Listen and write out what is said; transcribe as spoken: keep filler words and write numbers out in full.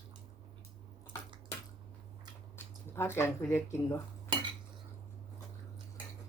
พาแกงคือเรียกกินด้วย